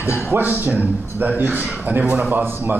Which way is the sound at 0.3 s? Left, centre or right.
Right.